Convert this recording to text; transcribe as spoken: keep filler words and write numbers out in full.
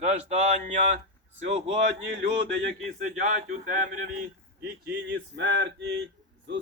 Страждання. Сьогодні люди, які сидять у темряві і тіні смертній,